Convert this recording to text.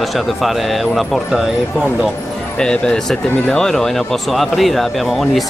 Lasciato fare una porta in fondo per 7.000 euro e non posso aprire, abbiamo ogni